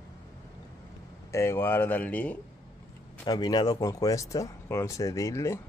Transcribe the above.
E guarda lì, abbinato con questo, con il sedile.